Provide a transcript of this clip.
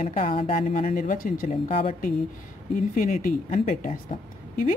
కనుక దాన్ని మనం నిర్వచించలేం కాబట్టి ఇన్ఫినిటీ అని పెట్టేస్తాం. ఇవి.